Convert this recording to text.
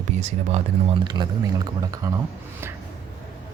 PSCയുടെ ഭാഗത്ത് നിന്ന് വന്നിട്ടുള്ളത്. നിങ്ങൾക്കിവിടെ കാണാം.